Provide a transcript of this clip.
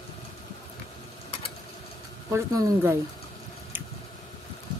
Kulit mo, Minggay.